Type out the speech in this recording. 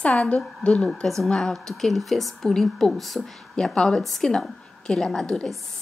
Do Lucas, um ato que ele fez por impulso. E a Paula diz que não, que ele amadureceu.